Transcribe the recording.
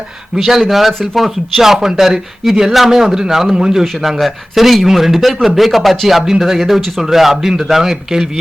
விஷால் இதனால செல்போனை சுவிட்ச் ஆஃப் பண்ணிட்டாரு. இது எல்லாமே வந்துட்டு நடந்து முடிஞ்ச விஷயம் தாங்க. சரி, இவங்க ரெண்டு பேருக்குள்ள பிரேக்கப் ஆச்சு அப்படின்றத எதை வச்சு சொல்ற அப்படின்றதாங்க இப்ப கேள்வி.